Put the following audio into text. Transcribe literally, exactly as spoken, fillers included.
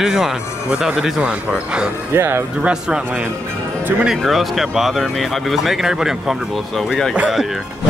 Disneyland without the Disneyland part. So. Yeah, the restaurant land. Too many girls kept bothering me. I mean, it was making everybody uncomfortable, so we gotta get out of here.